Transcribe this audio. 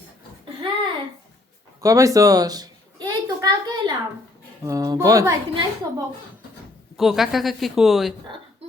হ্যাঁ। কবে আইছস? এই তো কালকে এলাম। বল। ভাই, তুমি আইছো বউ। কো কাকা কাকি কই?